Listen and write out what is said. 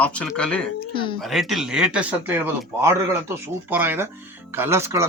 Soft silk ಅಲ್ಲಿ variety latest ಅಂತ ಹೇಳ್ಬೋದು. ಬಾರ್ಡರ್ಗಳಂತೂ ಸೂಪರ್ ಆಗಿದೆ. ಕಲರ್ಸ್ಗಳಂತೂ.